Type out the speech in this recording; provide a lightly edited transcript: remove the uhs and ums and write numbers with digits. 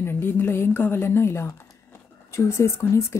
అండి. ఇందులో ఏం కావాలన్నా ఇలా చూసేసుకొని.